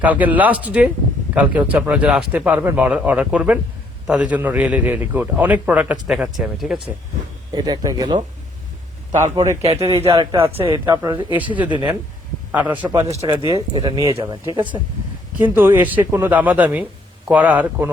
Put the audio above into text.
কালকে last day, কালকে হচ্ছে আপনারা যারা আসতে পারবেন বা অর্ডার করবেন তাদের জন্য really really good. অনেক প্রোডাক্ট আছে, দেখাচ্ছি আমি, ঠিক আছে। এটা একটা গেল। তারপরে ক্যাটের এই যে আরেকটা আছে, এটা আপনারা এসে যদি নেন 1850 টাকা দিয়ে এটা নিয়ে যাবেন, ঠিক আছে। কিন্তু এসে কোনো দামাদামি করার কোনো